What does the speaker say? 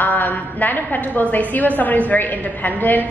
Nine of Pentacles, they see you as someone who's very independent.